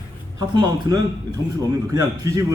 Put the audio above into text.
하프 마운트는 점수가 없는 거. 그냥 뒤집은.